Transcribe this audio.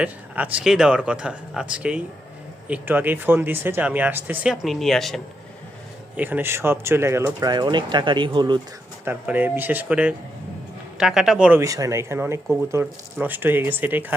আজকেই দেওয়ার কথা, আজকেই একটু আগেই ফোন দিছে যে আমি আসতেছি, আপনি নিয়ে আসেন। এখানে সব চলে গেল, প্রায় অনেক টাকারই হলুদ। তারপরে বিশেষ করে টাকাটা বড় বিষয় না, এখানে অনেক কবুতর নষ্ট হয়ে গেছে, এটাই।